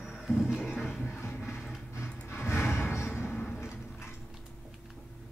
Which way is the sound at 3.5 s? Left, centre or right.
Left.